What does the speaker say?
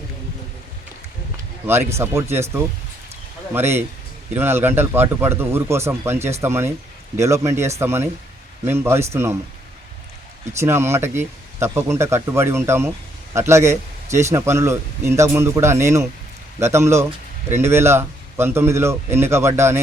వారికి సపోర్ట్ చేస్తూ మరి 24 గంటలు పాటు పడుతూ ఊరు కోసం పనిచేస్తామని, డెవలప్మెంట్ చేస్తామని మేము భావిస్తున్నాము. ఇచ్చిన మాటకి తప్పకుండా కట్టుబడి ఉంటాము. అట్లాగే చేసిన పనులు ఇంతకుముందు కూడా నేను గతంలో 2019లో ఎన్నికబడ్డా.